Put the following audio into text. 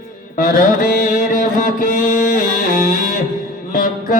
আরবের বুকে মক্কা।